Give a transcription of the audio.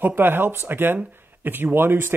Hope that helps. Again, if you want to stay